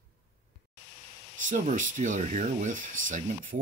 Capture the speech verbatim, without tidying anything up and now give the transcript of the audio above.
Silver Steeler here with segment four.